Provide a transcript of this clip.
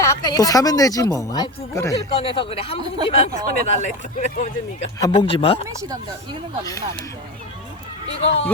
또 사면 되지 뭐. 아니, 두 봉지를 꺼내서 그래. 한 봉지만 꺼내달라 했어. 호준이가. 한 봉지만? 헤매시던데 익는 건 얼마 아닌데. 이거.